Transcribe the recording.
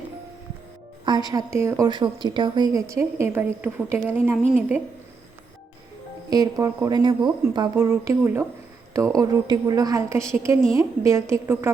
আর সাথে ওর সবজিটাও হয়ে গেছে, এবার একটু ফুটে গেলেই নামিয়ে নেবে। এরপর করে নেব বাবুর রুটিগুলো। তো ওর রুটিগুলো হালকা সেঁকে নিয়ে বেলতে একটু।